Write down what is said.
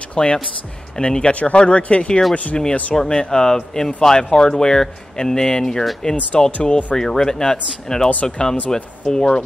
Clamps. And then you got your hardware kit here, which is gonna be an assortment of M5 hardware, and then your install tool for your rivet nuts. And it also comes with 4